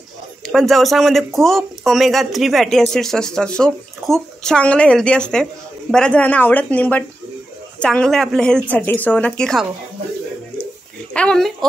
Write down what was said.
पण जवसामध्ये खूप omega 3 fatty acids असतात, सो खूप चांगलं हेल्दी असते. बऱ्याच जणांना आवडत नाही, बट चांगलं आहे आपल्या हेल्थसाठी, सो नक्की खावं. काय मम्मी?